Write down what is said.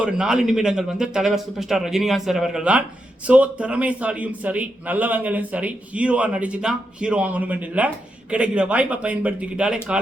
ஒரு 4 நிமிடங்கள் வந்து தலைவர் super star Rajinikanth sir அவர்கள் தான். ஸோ திறமைசாலியும் சரி நல்லவங்களும் சரி, ஹீரோவாக நடிச்சு தான் ஹீரோ ஆகணும் இல்லை, கிடைக்கிற வாய்ப்பை பயன்படுத்திக்கிட்டாலே.